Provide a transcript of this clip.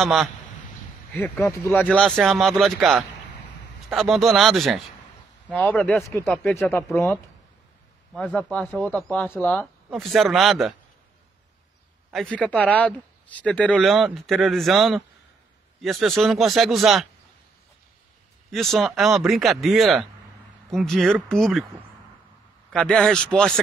Mar. Recanto do lado de lá, Serra Mar do lado de cá. Está abandonado, gente. Uma obra dessa que o tapete já está pronto, mas a outra parte lá, não fizeram nada. Aí fica parado, se deteriorando, e as pessoas não conseguem usar. Isso é uma brincadeira com dinheiro público. Cadê a resposta?